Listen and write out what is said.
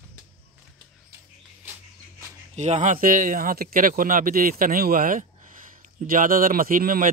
यहाँ से क्रैक होना अभी तो इसका नहीं हुआ है। ज़्यादातर मशीन में मैं।